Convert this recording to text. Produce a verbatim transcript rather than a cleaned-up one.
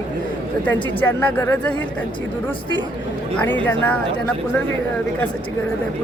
तर त्यांची ज्यांना गरज आहे त्यांची दुरुस्ती आणि ज्यांना ज्यांना पुनर्वि विकासाची गरज आहे.